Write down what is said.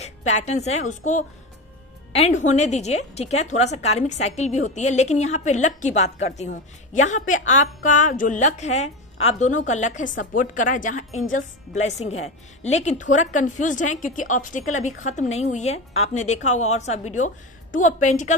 Patterns है उसको and होने दीजिए, ठीक है। थोड़ा सा कार्मिक साइकिल भी होती है, लेकिन यहाँ पे लक की बात करती हूँ। यहाँ पे आपका जो लक है, आप दोनों का लक है, सपोर्ट करा है, जहां एंजल्स ब्लेसिंग है, लेकिन थोड़ा कंफ्यूज्ड है क्योंकि ऑब्स्टिकल अभी खत्म नहीं हुई है। आपने देखा होगा और सब video, two of pentacle.